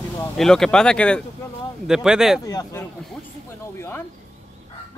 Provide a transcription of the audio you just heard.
Y lo que pasa es que después de... Pero Cucucho sí fue novio antes.